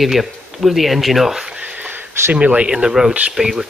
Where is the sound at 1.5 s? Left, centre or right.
Right.